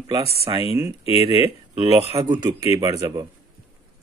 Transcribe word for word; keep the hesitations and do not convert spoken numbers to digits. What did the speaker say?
Plus চাইন এৰে লসাগুটোক কেইবাৰ যাব?